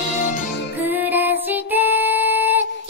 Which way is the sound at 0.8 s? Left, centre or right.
Centre.